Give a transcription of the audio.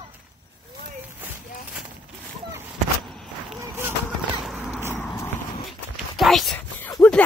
Guys, we're back.